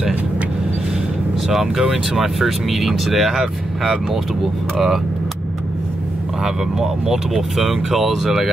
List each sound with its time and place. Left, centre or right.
1.5 s speech: centre
6.4 s speech: centre